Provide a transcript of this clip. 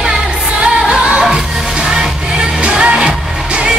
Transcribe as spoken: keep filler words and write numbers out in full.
말았어. Goodbye, goodbye.